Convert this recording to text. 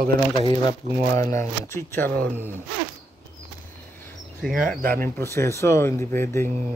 Ganun kahirap gumawa ng chicharon. Kasi nga, daming proseso, hindi pwedeng